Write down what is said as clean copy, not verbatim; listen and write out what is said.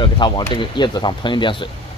要给它往这个叶子上喷一点水。